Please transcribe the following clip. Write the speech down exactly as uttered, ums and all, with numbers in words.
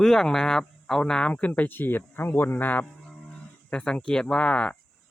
บื้องนะครับ เอาน้ำขึ้นไปฉีดข้างบนนะครับ แต่สังเกตว่า